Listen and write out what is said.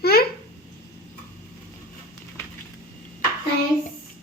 Guys.